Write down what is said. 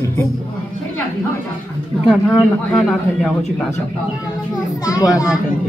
你看他拿藤条回去打小朋友，就挂在他藤条。